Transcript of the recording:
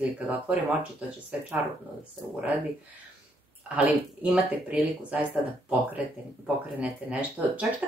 Ili kad otvorim oči, to će sve čarobno da se uradi. Ali imate priliku zaista da pokrenete nešto, čak šta.